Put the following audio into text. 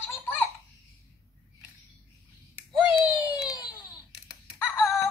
Me Blip. Whee! Uh-oh.